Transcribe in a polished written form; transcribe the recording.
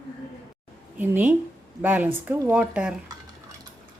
இனி பேலன்ஸ்க்கு வாட்டர்.